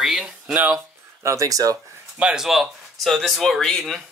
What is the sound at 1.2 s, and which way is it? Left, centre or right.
Speech, right.